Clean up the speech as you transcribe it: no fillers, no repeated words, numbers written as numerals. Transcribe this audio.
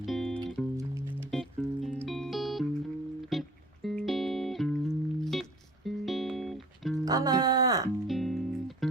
까마.